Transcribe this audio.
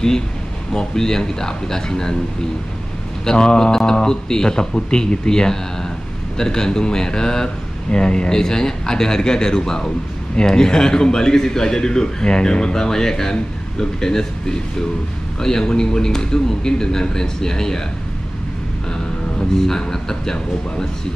Di mobil yang kita aplikasi nanti. Tetap putih. Tetap putih gitu ya. Ya, tergantung merek. Ya, Ya, istilahnya ada harga ada rupa, Om. Ya, kembali ke situ aja dulu. Yang pertama ya kan, logikanya seperti itu. Kalau yang kuning-kuning itu mungkin dengan range-nya ya sangat terjangkau banget sih.